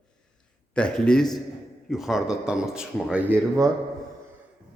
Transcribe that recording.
Dəhliz, yuxarıda dama çıxmağa yeri var.